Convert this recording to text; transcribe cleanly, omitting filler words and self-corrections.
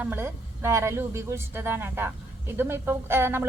നമ്മൾ വേറെ ലൂബി കുഴിച്ചിട്ടതാണ് കേട്ടോ. ഇതും ഇപ്പോൾ നമ്മൾ